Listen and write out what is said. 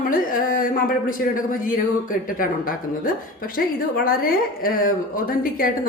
നമ്മൾ മാമ്പഴ പുളിശ്ശേരി ഉണ്ടാക്കുമ്പോൾ ജീരകമൊക്കെ ഇട്ടിട്ടാണ് ഉണ്ടാക്കുന്നത്. പക്ഷേ ഇത് വളരെ ഒതൻറ്റിക്കായിട്ട്.